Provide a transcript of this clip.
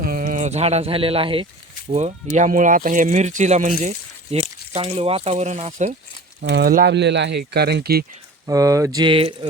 झाडा झालेला आहे व यामुळं आता ह्या मिरचीला म्हणजे एक चांगलं वातावरण असं लाभलेलं आहे, कारण की जे.